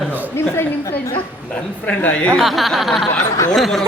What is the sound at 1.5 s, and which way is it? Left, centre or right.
Speech, left.